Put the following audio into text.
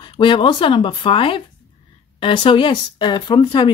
We have also number 5. So yes, from the time you